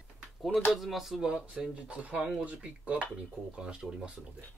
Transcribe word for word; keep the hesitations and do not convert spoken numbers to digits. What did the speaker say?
このジャズマスは先日ファンオジピックアップに交換しておりますので。